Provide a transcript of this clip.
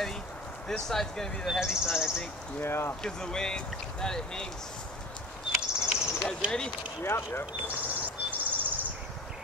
Heavy. This side's gonna be the heavy side, I think. Yeah. Because the way that it hangs. You guys ready? Yep. Yep.